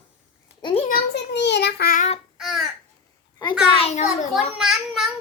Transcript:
อันนี้น้องซิดนีย์นะครับ ไม่ใช่น้อง ส่วนคนนั้นน้อง